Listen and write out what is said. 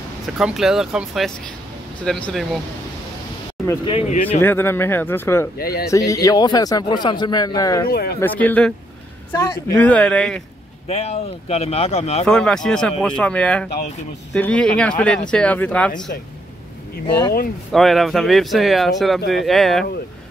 Så kom glad og kom frisk til dansedemo. Maskeringen igen, Skal lige have den her med her. Det skal da. Ja, ja. Så I overfalder Søren Brostrøm simpelthen med skilte. Nyheder i dag. Vejret gør det mørkere og mørkere. Få en vaccine, Søren Brostrøm, ja. Det er lige indgangsbilletten til at blive dræbt. I morgen. Nå ja, der er vipse her, selvom det. Ja, ja.